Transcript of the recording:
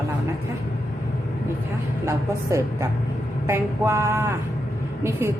เรานะคะ นี่ค่ะเราก็เสิร์ฟกับแตงกวา นี่คือ